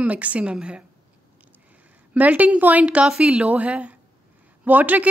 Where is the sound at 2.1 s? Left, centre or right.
Right.